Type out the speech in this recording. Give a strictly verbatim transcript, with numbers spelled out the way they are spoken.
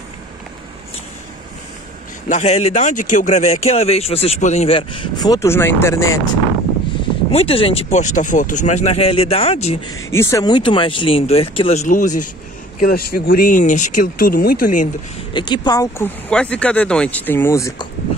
Na realidade que eu gravei aquela vez, vocês podem ver fotos na internet. Muita gente posta fotos, mas na realidade isso é muito mais lindo. É aquelas luzes, aquelas figurinhas, aquilo tudo muito lindo. Aqui palco, quase cada noite tem músico.